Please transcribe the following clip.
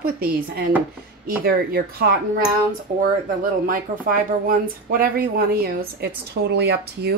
With these and either your cotton rounds or the little microfiber ones, whatever you want to use, it's totally up to you.